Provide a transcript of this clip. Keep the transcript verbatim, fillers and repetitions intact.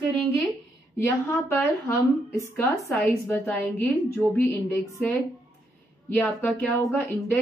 करेंगे। यहाँ पर हम इसका साइज बताएंगे, जो भी इंडेक्स है ये आपका क्या होगा, इंडेक्स।